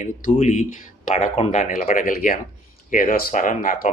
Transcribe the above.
తూలి పడకుండా నిలబడగలిగాను. ఏదో స్వరం నాతో.